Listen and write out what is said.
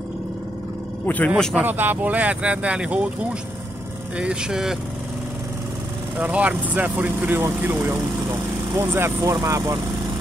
Úgyhogy most már Kanadából lehet rendelni hóthúst, és olyan 30 000 forint körül van kilója, úgy tudom. Konzerv formában.